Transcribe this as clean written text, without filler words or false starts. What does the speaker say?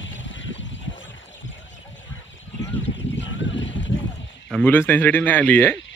Ambulance त्यांच्यासाठी नाही आली आहे.